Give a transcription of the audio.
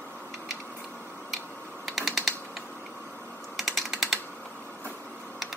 (no speech)